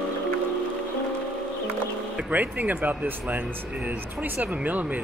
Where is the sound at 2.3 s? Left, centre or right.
Right.